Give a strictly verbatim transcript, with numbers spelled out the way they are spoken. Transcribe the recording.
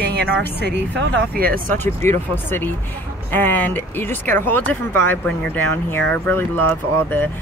In our city, Philadelphia is such a beautiful city, and you just get a whole different vibe when you're down here. I really love all the